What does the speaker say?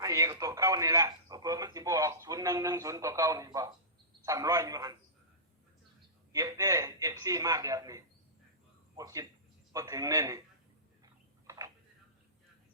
มาอีกตัวเก่านี่แหละเพิ่มมันสิบออก0110ตัวเก่านี่บ่ ซ้ำร้อยอยู่หัน เก็บเด้ FC มาแบบนี้ บ่คิดบ่ถึงแน่นี่